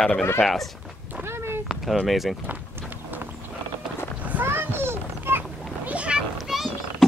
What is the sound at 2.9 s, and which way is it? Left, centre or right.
Clip-clop, right.